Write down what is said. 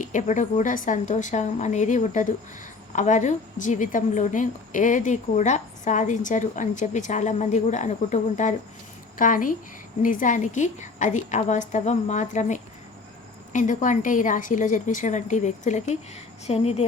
ఎప్పుడు కూడా సంతోషం అనేది ఉండదు. వారు జీవితంలోనే ఏది కూడా సాధించరు అని చెప్పి చాలామంది కూడా అనుకుంటూ ఉంటారు. కానీ నిజానికి అది అవాస్తవం మాత్రమే. ఎందుకంటే ఈ రాశిలో జన్మించినటువంటి వ్యక్తులకి శనిదేవుడు.